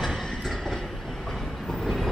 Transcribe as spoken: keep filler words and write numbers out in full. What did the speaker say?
(no speech)